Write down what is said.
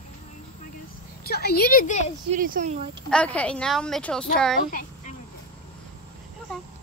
I guess. You did this. You did something like. Okay, now Mitchell's turn. Okay. Okay.